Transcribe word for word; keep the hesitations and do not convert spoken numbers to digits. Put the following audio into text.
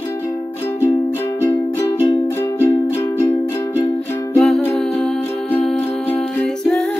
Wise men.